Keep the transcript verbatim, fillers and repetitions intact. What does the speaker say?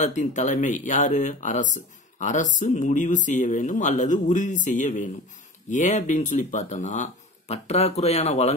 தலைமை யாரு? அரசு. அரசு முடிவு செய்ய வேண்டும் அல்லது உறுதி செய்ய வேண்டும். ஏன் அப்படின்னு சொல்லி பார்த்தோம்னா, பற்றாக்குறையான வள.